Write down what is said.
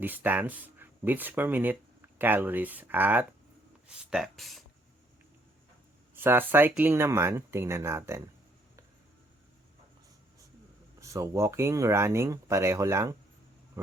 Distance, beats per minute, calories, at steps. Sa cycling naman, tingnan natin. So, walking, running, pareho lang.